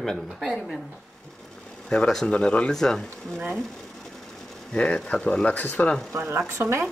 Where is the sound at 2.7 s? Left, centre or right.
Centre.